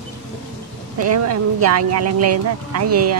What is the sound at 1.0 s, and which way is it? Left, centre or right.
Speech, right.